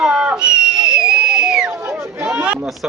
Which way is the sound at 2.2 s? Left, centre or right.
Centre.